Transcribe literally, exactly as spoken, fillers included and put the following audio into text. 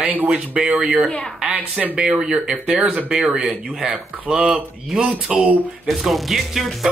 Language barrier, yeah. accent barrier. If there's a barrier, you have Club YouTube that's gonna get you through.